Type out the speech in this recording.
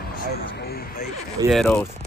Yeah, though.